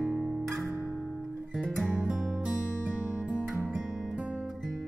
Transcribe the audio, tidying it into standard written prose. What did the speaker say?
(no speech)